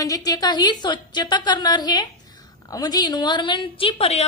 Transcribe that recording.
म्हणजे ते काही स्वच्छता करणार हे म्हणजे इन्व्हायरमेंटची.